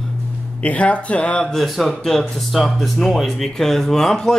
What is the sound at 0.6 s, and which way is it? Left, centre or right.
Speech, left.